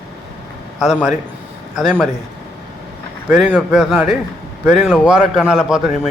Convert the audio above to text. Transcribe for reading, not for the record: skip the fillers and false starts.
அதே மாதிரி பெரியவங்க பேசினாடி பெரியவங்களை ஓரக்கண்ணால் பார்த்து.